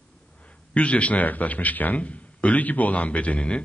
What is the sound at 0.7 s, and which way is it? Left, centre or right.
A man's voice, left.